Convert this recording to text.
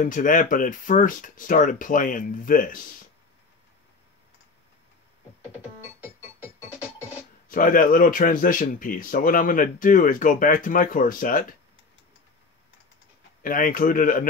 Into that, but it first started playing this. So I had that little transition piece. So what I'm going to do is go back to my Coreset, and I included